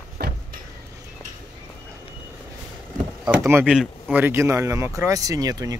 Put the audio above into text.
Автомобиль в оригинальном окрасе, нету.